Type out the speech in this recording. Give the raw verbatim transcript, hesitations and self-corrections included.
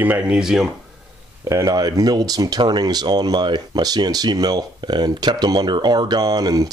Magnesium, and I milled some turnings on my, my C N C mill and kept them under argon and